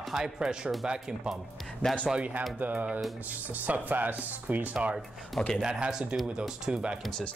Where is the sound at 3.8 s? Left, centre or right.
Right.